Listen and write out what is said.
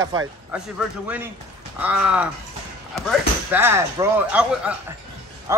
That fight. I see Vergil winning. Vergil's bad, bro. I